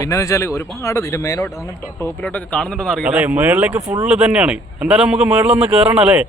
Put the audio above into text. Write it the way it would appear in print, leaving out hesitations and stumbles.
പിന്നെന്ന് വെച്ചാൽ ഒരുപാട് ഇതിന് മേലോട്ട് അങ്ങനെ ടോപ്പിലോട്ടൊക്കെ കാണുന്നുണ്ടോന്ന് അറിയില്ല. അതെ, മേളിലേക്ക് ഫുള്ള് തന്നെയാണ്. എന്തായാലും നമുക്ക് മേളിലൊന്ന് കയറണം അല്ലേ?